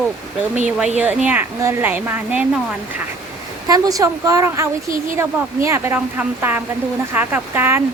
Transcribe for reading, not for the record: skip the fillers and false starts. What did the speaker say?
กหรือมีไว้เยอะเนี่ยเงินไหลมาแน่นอนค่ะ ท่านผู้ชมก็ลองเอาวิธีที่เราบอกเนี่ยไปลองทำตามกันดูนะคะ กับการ